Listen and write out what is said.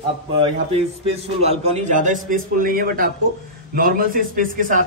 आप यहाँ पे स्पेसफुल बालकनी, ज्यादा स्पेसफुल नहीं है बट आपको नॉर्मल से स्पेस के साथ।